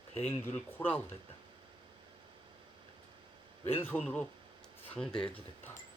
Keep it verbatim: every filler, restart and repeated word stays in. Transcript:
배인규를 콜아웃했다. 왼손으로 상대해주겠다.